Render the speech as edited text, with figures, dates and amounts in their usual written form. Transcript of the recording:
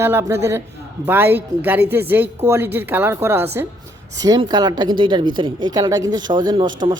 আপনাদের বাইক গাড়িতে যেই কোয়ালিটির কালার করা আছে সেম কালারটা কিন্তু এটার ভিতরে। এই কালারটা কিন্তু সহজে নষ্ট।